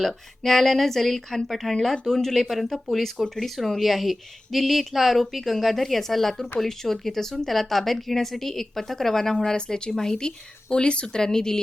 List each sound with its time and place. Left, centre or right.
0.0 s speech: centre
10.7 s speech: left; by 11.6 s centre